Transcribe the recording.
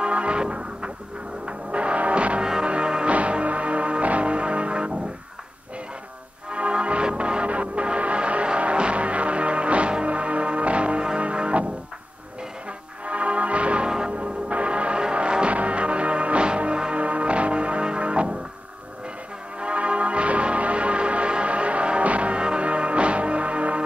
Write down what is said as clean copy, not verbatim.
(no speech)